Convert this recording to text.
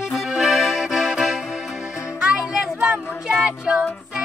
Ahí les va, muchachos.